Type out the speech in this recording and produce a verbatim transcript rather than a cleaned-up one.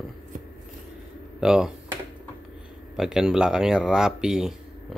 Tuh, bagian belakangnya rapi.